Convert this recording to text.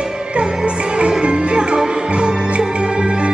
今宵以后，空中。